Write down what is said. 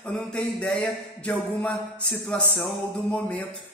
Ou não tem ideia de alguma situação ou do momento.